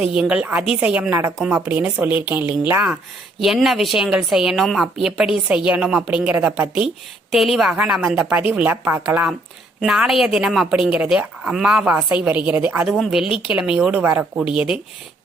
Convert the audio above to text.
செய்யுங்கள், அதிசயம் நடக்கும் அப்படின்னு சொல்லியிருக்கேன் இல்லைங்களா? என்ன விஷயங்கள் செய்யணும், எப்படி செய்யணும் அப்படிங்கிறத பற்றி தெளிவாக நம்ம இந்த பதிவில் பார்க்கலாம். நாளைய தினம் அப்படிங்கிறது அமாவாசை வருகிறது. அதுவும் வெள்ளிக்கிழமையோடு வரக்கூடியது.